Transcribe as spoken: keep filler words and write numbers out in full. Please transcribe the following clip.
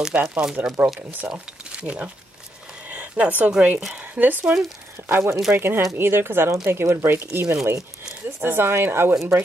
Bath bombs that are broken, so, you know, not so great. This one, I wouldn't break in half either because I don't think it would break evenly. This design, I wouldn't break.